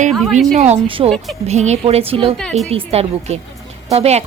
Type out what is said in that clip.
বিভিন্ন অংশ ভেঙে পড়েছিল এই তিস্তার বুকে। তবে।